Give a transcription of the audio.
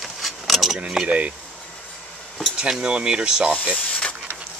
Now we're going to need a 10 millimeter socket.